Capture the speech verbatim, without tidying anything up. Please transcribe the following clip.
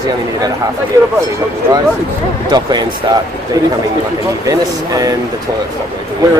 You only need about a half a metre of sea level rise. The docklands start becoming like a new Venice, and the toilets stop working.